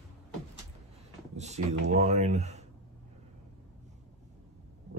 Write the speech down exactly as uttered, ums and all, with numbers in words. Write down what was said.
You see the line.